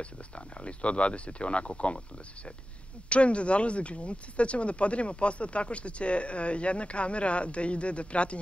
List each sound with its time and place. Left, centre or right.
0.6 s speech: left
3.1 s speech: left